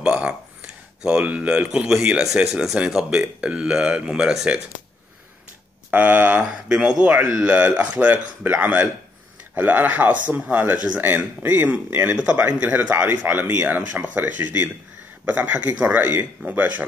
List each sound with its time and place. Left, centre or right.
0.0 s a sound: centre
1.0 s speech: centre
5.9 s speech: right
6.4 s speech: centre